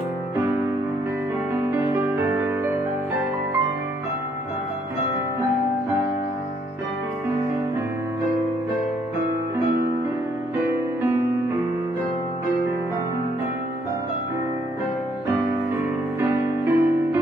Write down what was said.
(no speech)